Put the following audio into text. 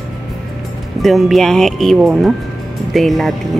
De un viaje y bono de la tienda.